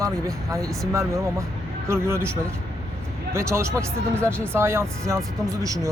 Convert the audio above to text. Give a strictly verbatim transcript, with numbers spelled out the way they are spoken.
Gibi hani isim vermiyorum ama hırgüre düşmedik. Ve çalışmak istediğimiz her şeyi sahaya yansıttığımızı düşünüyorum.